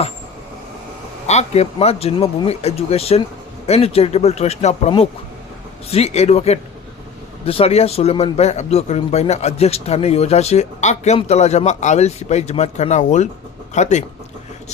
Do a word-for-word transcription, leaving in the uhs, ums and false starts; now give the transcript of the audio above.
આ કેમ્પમાં જન્મભૂમિ education and charitable ટ્રસ્ટના પ્રમુખ શ્રી એડવોકેટ દસાડિયા સુલેમાનભાઈ અબ્દુલ કરીમભાઈના અધ્યક્ષ સ્થાને યોજાશે. આ કેમ્પ તળાજામાં આવેલ સિપાહી જમાતખાના હોલ ખાતે.